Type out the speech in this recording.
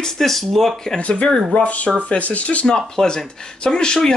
It's this look, and it's a very rough surface. It's just not pleasant. So I'm going to show you